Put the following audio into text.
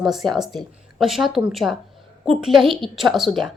समस्या असतील, अशा तुमच्या कुठल्याही इच्छा असू द्या.